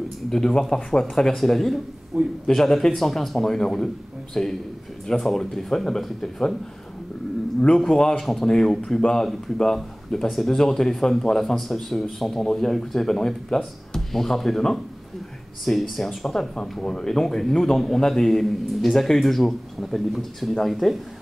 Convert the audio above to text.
De devoir parfois traverser la ville, déjà d'appeler le 115 pendant une heure ou deux, c'est déjà faut avoir le téléphone, la batterie de téléphone, le courage quand on est au plus bas du plus bas de passer 2 heures au téléphone pour à la fin s'entendre dire écoutez, ben non, il n'y a plus de place, donc rappelez demain. C'est insupportable. Enfin, et donc, nous, on a des accueils de jour, ce qu'on appelle des boutiques solidarité.